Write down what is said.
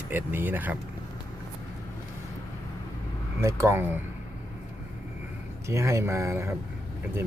11 นี้นะครับ ในกล่อง ที่ให้มานะครับ ก็จะ